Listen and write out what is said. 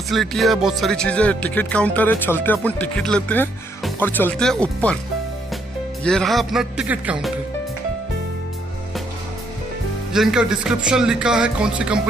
Facility है, बहुत सारी चीजें, टिकट काउंटर है। चलते हैं अपन टिकट लेते हैं और चलते हैं ऊपर। ये रहा अपना टिकट काउंटर। ये इनका डिस्क्रिप्शन लिखा है कौन सी कंपनी।